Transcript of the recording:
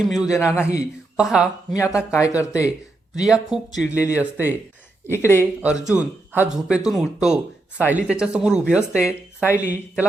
मिळू देणार नाही. पहा मी आता काय करते. प्रिया खूप चिडलेली असते. इकडे अर्जुन हा झोपेतून उठतो. सायली त्याच्यासमोर उभी असते. सायली त्याला